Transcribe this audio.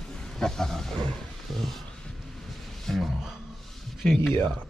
No, pięknie. Ja.